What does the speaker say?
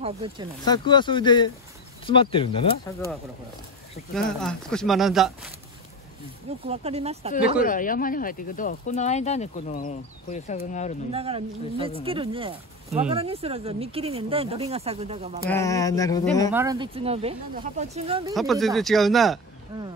柵はそれで詰まってるんだな。柵はほらほら。あ、少し学んだ。よくわかりましたか。で、これ山に生えてるけど、この間にこういう柵があるのよ。だから見つけるね。わからにすらず見切りねんだどれが咲くだかわからない。ああ、なるほど。でもまるで違うべ。葉っぱ違うべ。葉っぱ全然違うな。うん。